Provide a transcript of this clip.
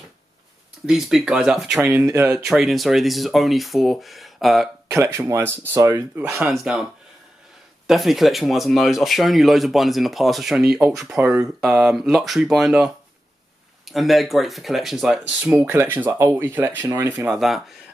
These big guys out for trading, sorry, this is only for collection-wise, so hands down. Definitely collection-wise on those. I've shown you loads of binders in the past. I've shown you Ultrapro luxury binder, and they're great for collections, like small collections, like Ulti collection or anything like that.